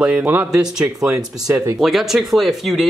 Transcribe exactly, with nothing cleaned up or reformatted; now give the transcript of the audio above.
Well, not this Chick-fil-A in specific. Well, I got Chick-fil-A a few days